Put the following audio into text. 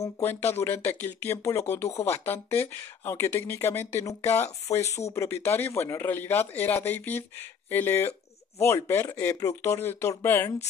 Cuenta, durante aquel tiempo lo condujo bastante, aunque técnicamente nunca fue su propietario. Bueno, en realidad era David L. Wolper, productor de Thor Burns.